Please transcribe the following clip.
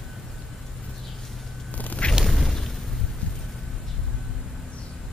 (no speech)